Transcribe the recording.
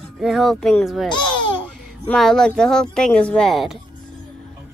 The whole thing is red. Ma, look, the whole thing is red.